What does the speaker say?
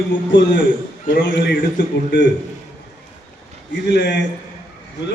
30 குறள்களை எடுத்துக்கொண்டு இதில் முதல்.